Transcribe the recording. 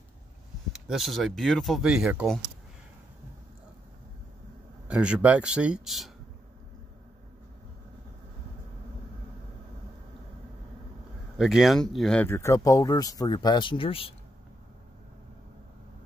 This is a beautiful vehicle. Here's your back seats. Again, you have your cup holders for your passengers.